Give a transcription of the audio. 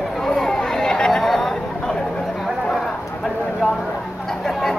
มันยอม